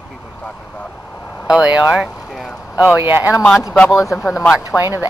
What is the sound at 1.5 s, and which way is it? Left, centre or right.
Speech, centre.